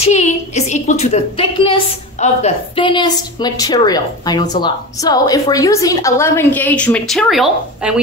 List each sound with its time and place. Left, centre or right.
0.0 s a woman's voice: left; by 7.9 s centre